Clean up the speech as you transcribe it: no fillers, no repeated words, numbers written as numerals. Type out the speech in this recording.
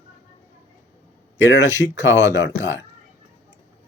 এর একটা শিক্ষা হওয়া দরকার।